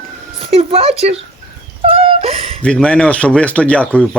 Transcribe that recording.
Ти бачиш? Від мене особисто дякую.